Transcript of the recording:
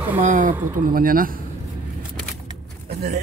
Maputol naman yan ha.